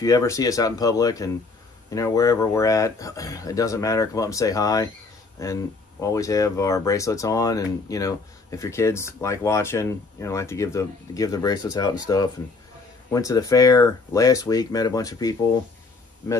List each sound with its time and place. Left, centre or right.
0.0 s speech: centre